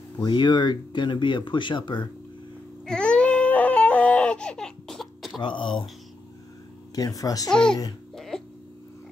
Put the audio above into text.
Well, you're gonna be a push-upper. Uh-oh. Getting frustrated.